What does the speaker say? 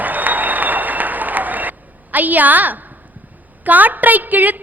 ஐயா, காற்றை கிழித்து.